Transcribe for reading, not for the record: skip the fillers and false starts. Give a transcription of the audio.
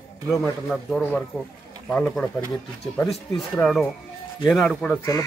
కిలోమీటర్న్నర దూరం వరకు వాళ్ళు కూడా పరిగెత్తించే పరిస్థితి తీసుకురావడం ఏనాడు కూడా.